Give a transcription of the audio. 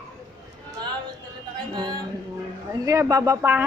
Hindi, baba pa.